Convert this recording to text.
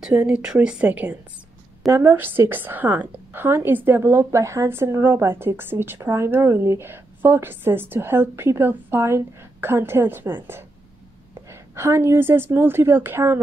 23 seconds. Number 6. Han. Han is developed by Hanson Robotics, which primarily focuses to help people find contentment. Han uses multiple cameras.